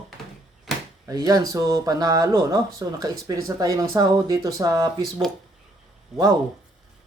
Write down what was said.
Ayan, so panalo, no? So naka-experience na tayo ng sahod dito sa Facebook. Wow!